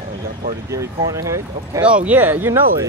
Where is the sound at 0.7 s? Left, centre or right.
Right.